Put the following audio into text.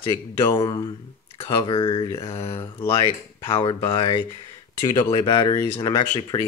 Dome covered light powered by two AA batteries, and I'm actually pretty